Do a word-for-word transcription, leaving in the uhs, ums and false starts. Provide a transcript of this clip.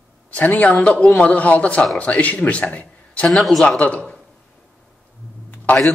Sənin yanında olmadığı halda çağırırsan, eşitmir səni. Səndən uzaqdadır. Aydın.